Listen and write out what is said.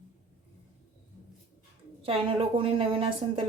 चॅनलला कोणी नवीन असेल तर.